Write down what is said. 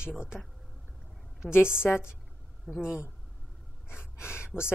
Života. 10 dní. Museli.